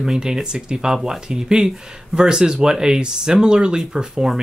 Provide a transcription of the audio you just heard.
Maintain at 65 watt TDP versus what a similarly performing